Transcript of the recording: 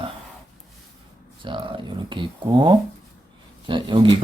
자, 이렇게 있고, 자, 여기가.